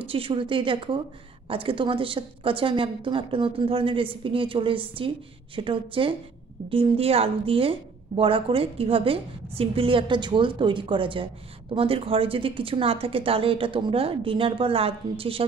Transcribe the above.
শুরুতেই দেখো, আজকে তোমাদের কাছে আমি একদম একটা নতুন ধরনের রেসিপি নিয়ে চলে এসেছি। সেটা হচ্ছে ডিম দিয়ে আলু দিয়ে বড়া করে কিভাবে সিম্পলি একটা ঝোল তৈরি করা যায়। তোমাদের ঘরে যদি কিছু না থাকে তাহলে এটা তোমরা ডিনার বা লাঞ্চ হিসাবে।